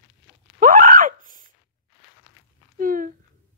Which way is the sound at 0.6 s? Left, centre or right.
Right.